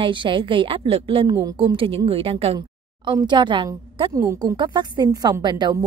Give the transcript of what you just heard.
Sẽ gây áp lực lên nguồn cung cho những người đang cần. Ông cho rằng các nguồn cung cấp vaccine phòng bệnh đậu mùa.